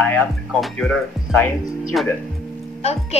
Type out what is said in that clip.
I am a computer science student. Okay.